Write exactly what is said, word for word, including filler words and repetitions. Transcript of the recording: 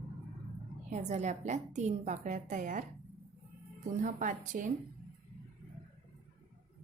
ह्या झाल्या आपल्या तीन पाकळ्या तयार. पुन्हा पाच चेन.